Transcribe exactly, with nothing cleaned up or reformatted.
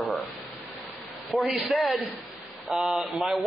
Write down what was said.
her. For he said, uh, my